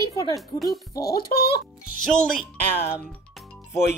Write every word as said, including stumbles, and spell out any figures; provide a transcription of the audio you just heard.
For a group photo? Surely am. For